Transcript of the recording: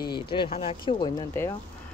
하나 키우고 있는데요.